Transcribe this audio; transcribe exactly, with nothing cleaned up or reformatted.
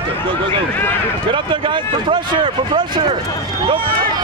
Go, go, go. Get up there, guys. Put pressure. Put pressure. Go.